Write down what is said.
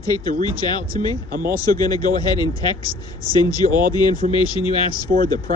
To reach out to me. I'm also going to go ahead and text, send you all the information you asked for, the price.